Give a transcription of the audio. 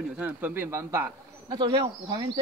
柳杉的分辨方法。那首先，我旁边这。